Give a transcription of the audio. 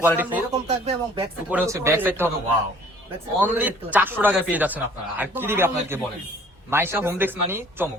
Quality full. এরকম থাকবে এবং ব্যাক সাইড উপরে হচ্ছে ব্যাক সাইডটা হবে। ওয়াও, অনলি 400 টাকায় পেয়ে যাচ্ছেন আপনারা। আর কি দিবে আপনাদেরকে বলেন? মাইশা হোমটেক্স মানে চমক।